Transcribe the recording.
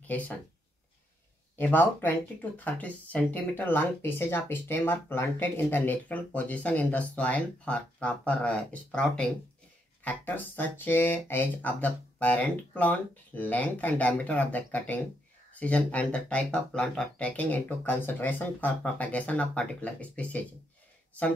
About 20 to 30 centimeter long pieces of stem are planted in the natural position in the soil for proper sprouting. Factors such as of the parent plant, length and diameter of the cutting, season and the type of plant are taken into consideration for propagation of particular species. Some